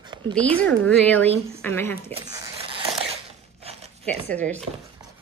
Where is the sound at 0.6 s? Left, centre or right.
Centre.